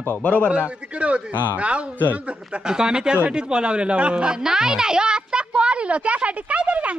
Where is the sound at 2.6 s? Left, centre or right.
Centre.